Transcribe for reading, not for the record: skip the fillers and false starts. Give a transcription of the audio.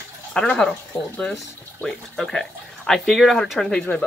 I don't know how to hold this. Wait, okay. I figured out how to turn the page.